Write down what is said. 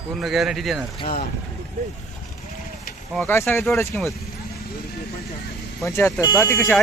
पूर्ण गॅरंटी देणार. हा. मग काय सांगितलं जोडाची किंमत? 75. दाती कशी?